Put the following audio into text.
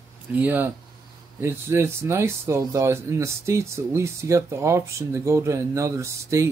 Yeah, it's nice though that in the States at least you got the option to go to another state.